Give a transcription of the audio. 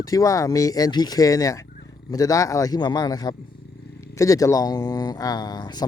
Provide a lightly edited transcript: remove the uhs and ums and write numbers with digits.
ที่ว่ามี NPK เนี่ย มันจะได้อะไรขึ้นมาบ้างนะครับ ก็อยากจะลอง